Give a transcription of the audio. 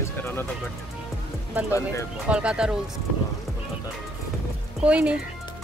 कराना था बट बंद हो गए। कोलकाता रूल्स। कोलकाता। कोई नहीं।